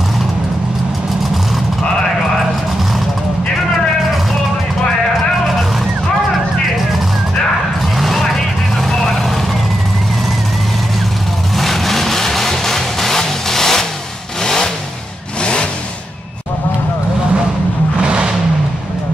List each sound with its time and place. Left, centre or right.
8.0 s vehicle: centre
11.5 s vehicle: centre
18.0 s vehicle: right